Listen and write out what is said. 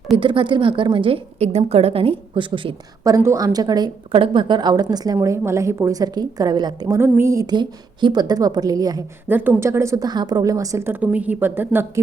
विदर्भातील भाकर म्हणजे एकदम कडक आणि खुसखुशीत, परंतु आमच्याकडे कडक भाकर आवडत नसल्यामुळे मला ही पोळीसारखी करावी लागते, म्हणून मी इथे ही पद्धत वापरलेली आहे. जर तुमच्याकडे सुद्धा हा प्रॉब्लेम असेल तर तुम्ही ही पद्धत नक्की.